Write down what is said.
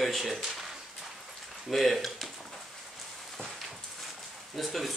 Ми не 100%